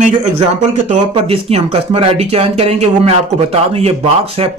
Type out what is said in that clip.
जो एग्जांपल के तौर पर जिसकी हम customer ID change करेंगे वो मैं आपको बता दूं, ये बॉक्स है।